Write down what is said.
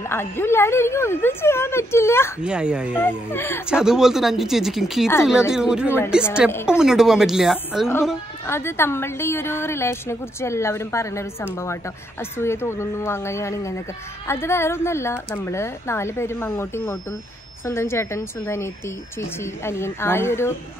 അഞ്ജു ഇല്ലാതെ എനിക്ക് ഒന്നും ചെയ്യാൻ പറ്റില്ല. അതുപോലെ തന്നെ അഞ്ജു ചേച്ചിക്കും കീത്തു ഇല്ലാതെ ഒരു സ്റ്റെപ്പ് മുന്നോട്ട് പോകാൻ പറ്റില്ല. അത് നമ്മളുടെ ഈ ഒരു റിലേഷനെ കുറിച്ച് എല്ലാവരും പറയുന്ന ഒരു സംഭവം കേട്ടോ. അസൂയ തോന്നുന്നു, അങ്ങനെയാണ് ഇങ്ങനെയൊക്കെ. അത് വേറെ ഒന്നല്ല, നമ്മള് നാല് പേരും അങ്ങോട്ടും ഇങ്ങോട്ടും സ്വന്തം ചേട്ടൻ, സ്വന്തം അനിയത്തി, ചേച്ചി, അനിയൻ, ആ ഒരു